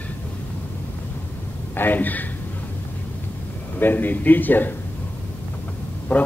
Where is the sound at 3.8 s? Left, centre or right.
Left.